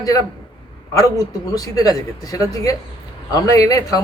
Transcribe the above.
যেটা আরও গুরুত্বপূর্ণ শীতের গাছের ক্ষেত্রে, সেটা হচ্ছে গিয়ে আমরা এনে।